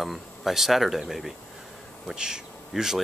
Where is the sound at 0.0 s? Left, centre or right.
Centre.